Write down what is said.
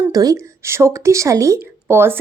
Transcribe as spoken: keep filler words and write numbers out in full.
অত্যন্তই শক্তিশালী।